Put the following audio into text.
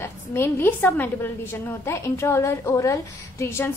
Mainly submandibular reason में होता है। Intra oral reason.